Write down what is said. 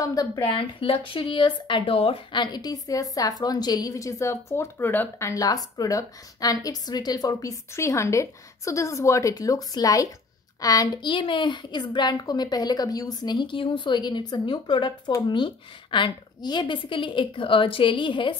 From the brand Luxurious Adore, and it is their saffron jelly, which is a fourth product and last product, and it's retail for ₹300. So this is what it looks like. And ये मैं इस brand को मैं पहले कभी use नहीं की हूँ, so again it's a new product for me. And ये बेसिकली एक जेली है।